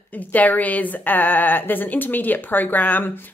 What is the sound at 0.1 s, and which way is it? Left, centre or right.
Speech, left.